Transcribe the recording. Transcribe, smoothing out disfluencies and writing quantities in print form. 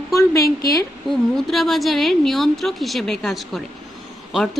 সকল ব্যাংকের ও মুদ্রা বাজারের নিয়ন্ত্রক হিসেবে কাজ করে। অর্থ।